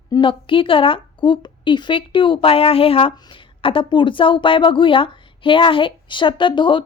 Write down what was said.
नक्की करा, खूप इफेक्टिव्ह उपाय आहे हा. आता पुढचा उपाय बघूया. हे आहे शतधौत.